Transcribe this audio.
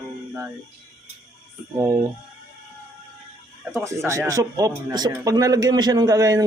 Dahil. Oo. Ito kasi sayang. So pag nalagyan mo siya ng gagaya ng